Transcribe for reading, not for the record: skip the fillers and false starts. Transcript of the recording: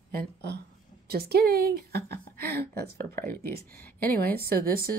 And just kidding. That's for private use. Anyway, so this